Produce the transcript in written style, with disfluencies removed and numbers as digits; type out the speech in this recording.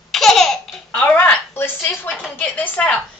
All right, let's see if we can get this out.